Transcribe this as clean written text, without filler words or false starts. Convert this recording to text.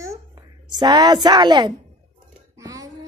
ثعلب.